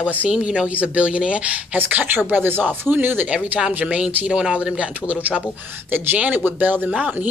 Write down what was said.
Wassem, you know he's a billionaire, has cut her brothers off. Who knew that every time Jermaine, Tito, and all of them got into a little trouble, that Janet would bail them out? And